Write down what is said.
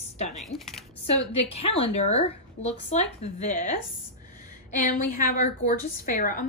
Stunning. So the calendar looks like this, and we have our gorgeous Feyre on